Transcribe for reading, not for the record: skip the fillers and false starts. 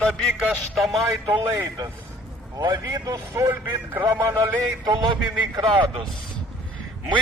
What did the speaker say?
Табіка штамай толейдос, лавіду сольбіт краманалей толобіни крадос. Ми.